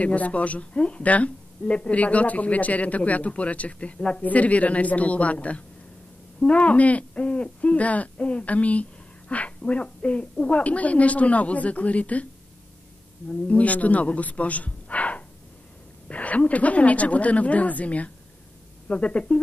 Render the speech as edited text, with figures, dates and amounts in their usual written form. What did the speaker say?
Госпожо. Да. Приготвих вечерята, която поръчахте. Сервирана е в столовата. Не, да, ами... Има ли нещо ново за Кларита? Нищо ново, госпожо. Това момиче потъна в дън земя.